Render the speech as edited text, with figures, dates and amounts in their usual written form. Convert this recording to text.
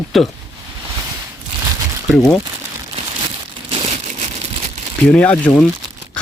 쑥떡, 그리고 변에 아주 좋은.